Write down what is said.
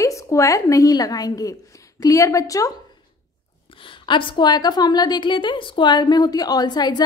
Square नहीं लगाएंगे। Clear बच्चों? अब स्क्वायर का फॉर्मूला देख लेते हैं। स्क्वायर में होती है ऑल साइड्स।